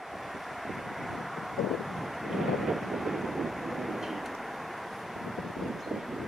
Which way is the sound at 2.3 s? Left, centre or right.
Centre.